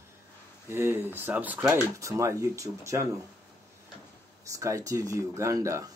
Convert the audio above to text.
Hey, subscribe to my YouTube channel, Sky TV Uganda.